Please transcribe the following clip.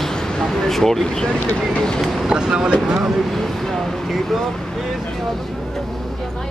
छोड़ दे। अस्सलाम वालेकुम। ठीक हो?